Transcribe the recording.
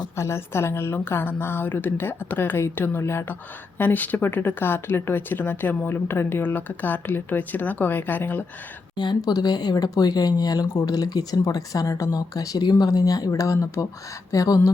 പല സ്ഥലങ്ങളിലും കാണുന്ന ആ ഒരു ഇതിന്റെ അത്ര റേറ്റൊന്നുമില്ല കേട്ടോ. ഞാൻ ഇഷ്ടപ്പെട്ടിട്ട് കാർട്ടിലിട്ട് വെച്ചിരുന്ന ടെമോലും ട്രെൻഡികളിലൊക്കെ കാർട്ടിലിട്ട് വെച്ചിരുന്ന കുറേ കാര്യങ്ങൾ. ഞാൻ പൊതുവേ എവിടെ പോയി കഴിഞ്ഞാലും കൂടുതലും കിച്ചൺ പ്രൊഡക്ട്സാണ് കേട്ടോ നോക്കുക. ശരിക്കും പറഞ്ഞു കഴിഞ്ഞാൽ ഇവിടെ വന്നപ്പോൾ വേറെ ഒന്നും.